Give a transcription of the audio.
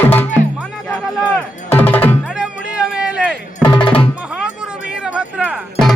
ಮನದಗಲ ನಡೆಮುಡಿಯ ಮೇಲೆ ಮಹಾಗುರು ವೀರಭದ್ರ.